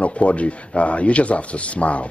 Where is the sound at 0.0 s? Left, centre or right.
Left.